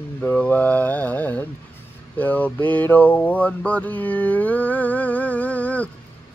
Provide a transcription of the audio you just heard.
Wonderland. There'll be no one but you.